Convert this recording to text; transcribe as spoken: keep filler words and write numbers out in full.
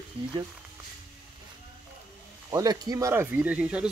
Orquídeas. Olha que maravilha, gente. Olha os